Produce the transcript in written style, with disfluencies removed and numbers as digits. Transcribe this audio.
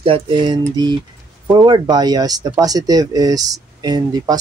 That in the forward bias, the positive is in the